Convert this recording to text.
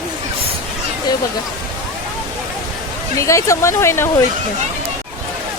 ते बघा, निघायचं मन होईना होळीत.